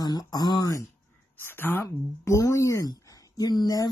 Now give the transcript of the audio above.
Come on. Stop bullying. You're never.